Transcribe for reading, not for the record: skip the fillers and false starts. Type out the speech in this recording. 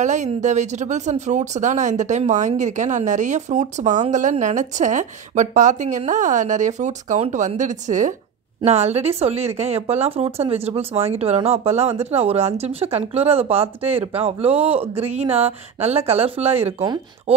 இந்த vegetables and fruits தான் நான் இந்த டைம் வாங்கியிருக்கேன். நான் நிறைய ஃப்ரூட்ஸ் வாங்கலைன்னு நினச்சேன். பட் பார்த்தீங்கன்னா நிறைய ஃப்ரூட்ஸ் கவுண்ட் வந்துடுச்சு. நான் ஆல்ரெடி சொல்லியிருக்கேன், எப்போல்லாம் fruits and vegetables வாங்கிட்டு வரேனோ அப்போல்லாம் வந்துட்டு நான் ஒரு 5 நிமிஷம் கன்க்ளூராக அதை பார்த்துட்டே இருப்பேன். அவ்வளோ க்ரீனாக நல்ல கலர்ஃபுல்லாக இருக்கும்.